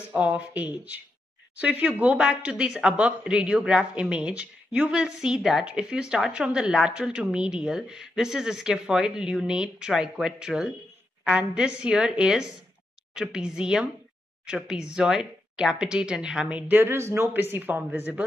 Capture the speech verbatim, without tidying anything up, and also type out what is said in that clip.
Of age. So if you go back to this above radiograph image, you will see that if you start from the lateral to medial, this is scaphoid, lunate, triquetral, and this here is trapezium, trapezoid, capitate and hamate. There is no pisiform visible.